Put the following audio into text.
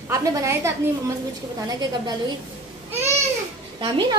आपने बनाया था, अपनी मम्मा से पूछ के बताना क्या कब डालोगी। रामीन।